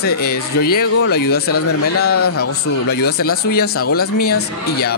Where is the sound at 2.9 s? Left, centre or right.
Left.